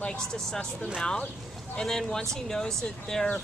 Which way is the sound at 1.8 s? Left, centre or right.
Centre.